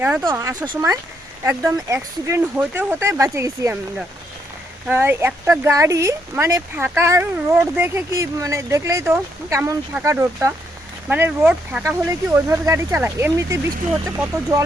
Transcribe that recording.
জানো তো, আসার সময় একদম অ্যাক্সিডেন্ট হতে হতে বাঁচে গেছি আমরা। একটা গাড়ি মানে ফাঁকা রোড দেখে কি মানে দেখলেই তো কেমন ফাঁকা রোডটা, মানে রোড ফাঁকা হলে কি ওইভাবে গাড়ি চালায়? এমনিতে বৃষ্টি হচ্ছে, কত জল।